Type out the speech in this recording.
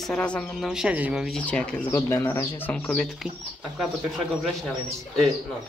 Razem będą siedzieć, bo widzicie, jakie zgodne na razie są kobietki. Akurat do 1 września, więc no.